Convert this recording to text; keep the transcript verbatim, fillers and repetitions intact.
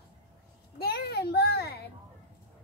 Det är en bird.